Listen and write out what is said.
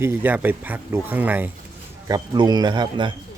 พี่ย่าไปพักดูข้างใน กับลุงนะครับนะ